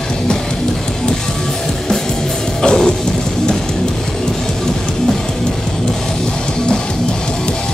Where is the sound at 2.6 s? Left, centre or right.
Centre.